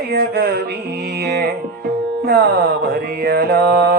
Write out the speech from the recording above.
ಗವಿಯೇ ನಾ ಬರೆಯಲಾರೆ.